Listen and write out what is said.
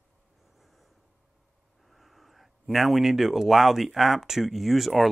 Now we need to allow the app to use our